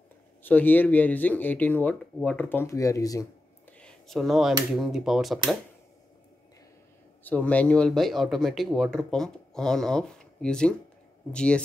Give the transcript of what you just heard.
So here we are using 18 watt water pump we are using. So now I am giving the power supply. So manual by automatic water pump on off using GS.